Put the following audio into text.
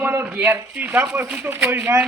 ઘેર. પીધા પછી તો કોઈ ના.